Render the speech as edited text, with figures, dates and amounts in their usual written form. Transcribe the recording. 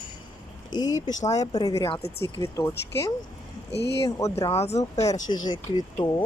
І пішла я перевіряти ці квіточки. І одразу перший же квіток.